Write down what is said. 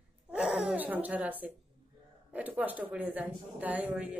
এখন ওই সংসার আছে, একটু কষ্ট করে যায়, তাই ওই।